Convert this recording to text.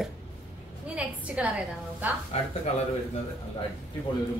ഇനി next colour ഏതാ നോക്കാം. അടുത്ത കളർ വരുന്നത് നല്ല അടിപൊളി ഒരു